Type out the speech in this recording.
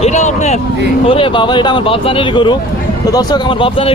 এটা আপনার? ওরে বাবা, এটা আমার বাপজানের গরু। তো দর্শক, আমার বাপজানের।